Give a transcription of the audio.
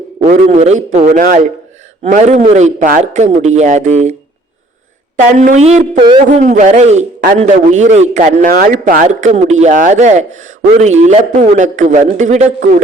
ஒரு முறை போனால் மறுமுறை பார்க்க முடியாது. தன்னுயிர் போகும் வரை அந்த உயிரை கண்ணால் பார்க்க முடியாத ஒரு இழப்பு உனக்கு வந்துவிடக்கூடாது.